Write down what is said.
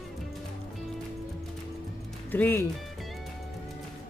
3.